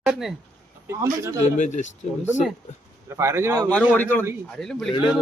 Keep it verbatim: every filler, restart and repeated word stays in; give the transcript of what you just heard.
ദൈവമേ, ജസ്റ്റ്. ആരെങ്കിലും വിളിക്കണം.